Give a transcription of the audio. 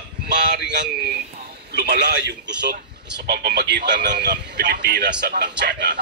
Maaaring ang lumala yung gusot sa pamamagitan ng Pilipinas at ng China.